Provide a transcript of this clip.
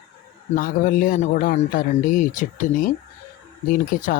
నాగవల్లి అని కూడా అంటారండి ఈ చెట్టుని. దీనికి చాలా.